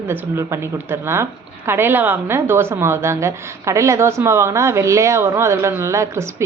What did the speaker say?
இந்த சுண்டல் பண்ணி கொடுத்துடலாம். கடையில் வாங்கின தோசை மாவு தாங்க. கடையில் தோசை மாவு வாங்கினா வெள்ளையாக வரும், அதை விட நல்லா கிறிஸ்பி.